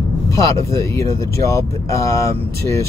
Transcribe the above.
Part of the, you know, the job to